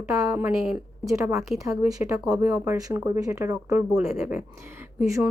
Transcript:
মানে যেটা বাকি থাকবে সেটা কবে অপারেশন করবে সেটা ডক্টর বলে দেবে। ভীষণ।